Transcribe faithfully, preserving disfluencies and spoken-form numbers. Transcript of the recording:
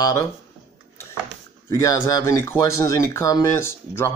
If you guys have any questions, any comments, drop